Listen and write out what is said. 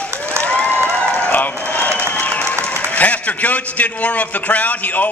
Pastor Coates did warm up the crowd. He